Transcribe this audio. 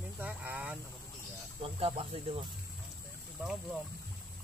Permintaan sama juga. Lengkap asli dia mah. Di bawah belum.